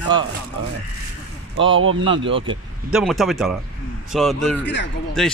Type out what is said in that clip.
ああ、なんで、OK。でも食べたら。So they